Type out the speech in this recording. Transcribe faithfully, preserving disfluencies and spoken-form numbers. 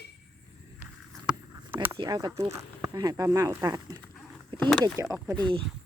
ว่าสิเอากระตุกมาให้ป้าเมาตัด พอดีเดี๋ยวจะออกพอดี